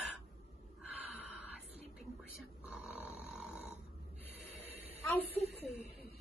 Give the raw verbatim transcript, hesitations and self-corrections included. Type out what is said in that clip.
Sleeping cushion. I sitting.